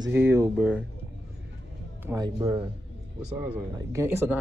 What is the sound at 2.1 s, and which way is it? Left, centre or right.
Speech, centre.